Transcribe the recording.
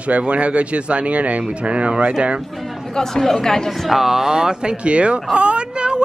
Show everyone how good she is signing her name. We turn it on right there. We've got some little guide dogs. Oh, thank you. Oh, no.